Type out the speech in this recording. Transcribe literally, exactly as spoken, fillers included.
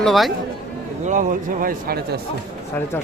ভাই? জোড়া বলছে ভাই সাড়ে চারশো। সাড়ে চারশো।